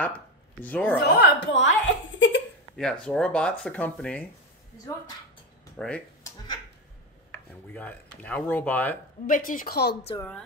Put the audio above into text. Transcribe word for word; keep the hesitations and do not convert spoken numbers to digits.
Zora. Zora bot. Yeah, Zorabot's the company. Zorabot. Right? Uh-huh. And we got now Robot. Which is called Zora.